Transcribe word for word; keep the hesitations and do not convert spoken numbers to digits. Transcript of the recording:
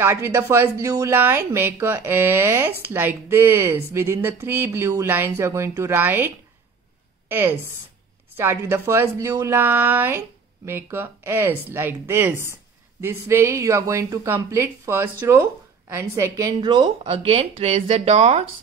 Start with the first blue line, make a S like this. Within the three blue lines, you are going to write S. Start with the first blue line, make a S like this. This way you are going to complete first row and second row. Again trace the dots.